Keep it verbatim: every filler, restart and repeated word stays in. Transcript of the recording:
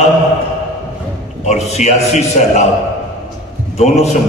और सियासी सैलाब दोनों से।